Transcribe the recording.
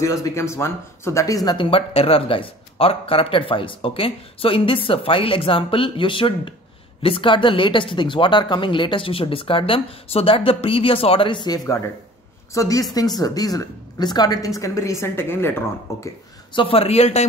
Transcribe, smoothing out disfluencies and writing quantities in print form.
Zeros becomes 1. So that is nothing but error, guys, or corrupted files. Okay. So in this file example, you should discard the latest things. What are coming latest, you should discard them so that the previous order is safeguarded. So these things, these discarded things can be resent again later on. Okay. So for real-time